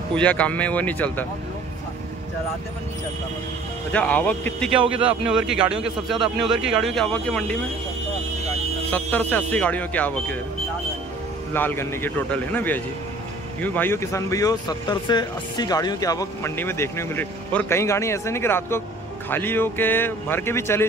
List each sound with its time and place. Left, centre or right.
0.1 s speech: centre
3.9 s speech: centre
4.8 s a man's voice: right
5.2 s speech: centre
8.9 s speech: centre
11.5 s speech: centre